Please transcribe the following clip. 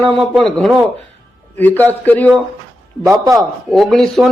પણ ઘણો વિકાસ કર્યો. બાપા 1900.